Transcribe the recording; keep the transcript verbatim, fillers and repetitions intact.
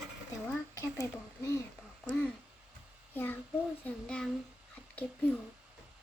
แต่ว่าแค่ไปบอกแม่บอกว่า อย่าพูดเสียงดังอัดคลิปอยู่